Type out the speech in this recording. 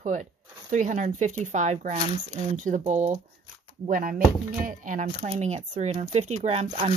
Put 355 grams into the bowl when I'm making it, and I'm claiming it's 350 grams. I'm